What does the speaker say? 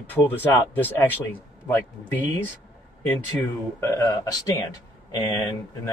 Pull this out, this actually like V's into a stand, and